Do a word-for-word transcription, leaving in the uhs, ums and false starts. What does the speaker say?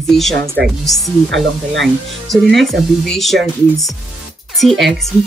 Abbreviations that you see along the line. So the next abbreviation is T X, which